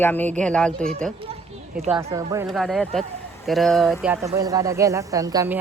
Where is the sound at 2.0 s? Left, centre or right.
Centre.